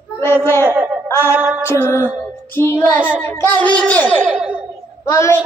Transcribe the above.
Bebek aja jiwas KWC. Mami.